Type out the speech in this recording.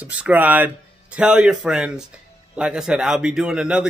Subscribe. Tell your friends. Like I said, I'll be doing another